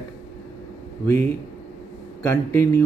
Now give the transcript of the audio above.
We continue.